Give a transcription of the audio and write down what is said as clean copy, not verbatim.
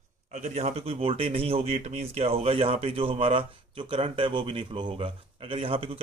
अगर यहाँ पे कोई वोल्टेज नहीं होगी, it means क्या होगा, यहाँ पे जो हमारा जो करंट है वो भी नहीं फ्लो होगा। अगर यहाँ पे कोई